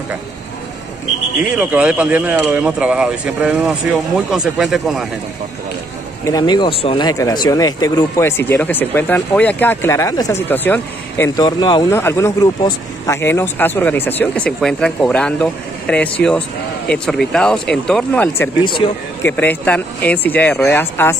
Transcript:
Acá. Y lo que va de pandemia ya lo hemos trabajado y siempre hemos sido muy consecuentes con la gente. Bien amigos, son las declaraciones de este grupo de silleros que se encuentran hoy acá aclarando esta situación en torno a algunos grupos ajenos a su organización que se encuentran cobrando precios exorbitados en torno al servicio que prestan en silla de ruedas.